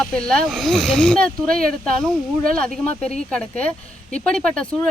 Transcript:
இல்லை, எந்த துறை எடுத்தாலும் ஊழல் அதிகமாக பெருகி கிடக்கு. இப்படிப்பட்ட சூழல்.